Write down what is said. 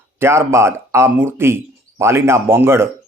ત્યારબાદ આ મૂર્તિ પાલીના બોંગડ.